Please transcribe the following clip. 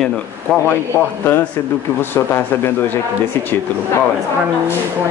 Qual a importância do que o senhor está recebendo hoje aqui, desse título? Qual é? Para mim foi uma